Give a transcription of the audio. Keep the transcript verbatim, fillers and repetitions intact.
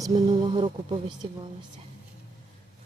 З минулого року повисівалося.